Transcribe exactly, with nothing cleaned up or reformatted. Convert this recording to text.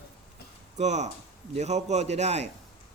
ก็เดี๋ยวเขาก็จะได้